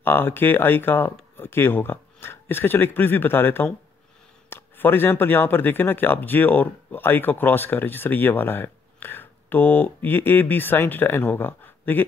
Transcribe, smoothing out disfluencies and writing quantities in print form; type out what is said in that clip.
के आई का के होगा। इसका चलो एक प्रीव्यू बता लेता हूँ। फॉर एग्जांपल यहाँ पर देखें ना कि आप जे और आई का क्रॉस कर रहे हैं, जिस तरह ये वाला है, तो ये A B sine theta n होगा। देखिए।